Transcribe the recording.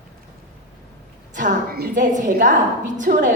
자, 이제 제가 미초레.